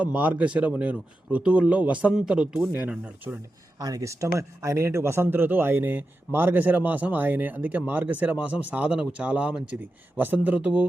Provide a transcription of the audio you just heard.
మార్గశిరము నేను, ఋతువుల్లో వసంత ఋతువు నేను అన్నాడు. చూడండి, ఆయనకి ఇష్టమైన ఆయన ఏంటి? వసంత ఋతువు ఆయనే, మార్గశిర మాసం ఆయనే. అందుకే మార్గశిర మాసం సాధనకు చాలా మంచిది. వసంత ఋతువు.